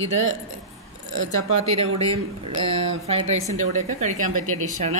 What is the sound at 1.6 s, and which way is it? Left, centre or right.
A woman's voice, centre.